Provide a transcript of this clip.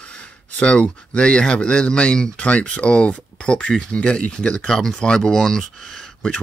So there you have it. They're the main types of props you can get. You can get the carbon fiber ones, which